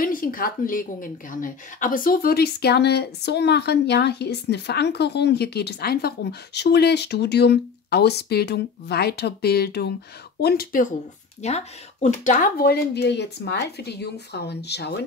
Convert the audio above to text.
Persönlichen Kartenlegungen gerne. Aber so würde ich es gerne so machen. Ja, hier ist eine Verankerung. Hier geht es einfach um Schule, Studium, Ausbildung, Weiterbildung und Beruf. Ja, und da wollen wir jetzt mal für die Jungfrauen schauen.